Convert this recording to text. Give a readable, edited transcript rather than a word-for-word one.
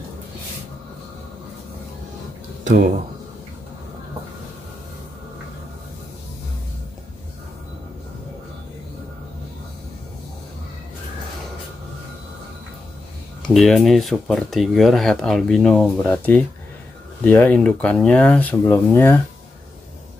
Tuh. Dia nih Super Tiger Head Albino, berarti dia indukannya sebelumnya.